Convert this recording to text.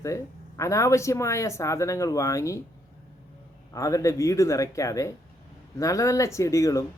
അനാവശ്യമായ സാധനങ്ങൾ വാങ്ങി അവരുടെ വീട് നിറയ്ക്കാതെ നല്ല നല്ല ചെടികളും.